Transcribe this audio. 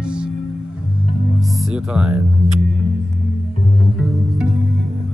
See you tonight.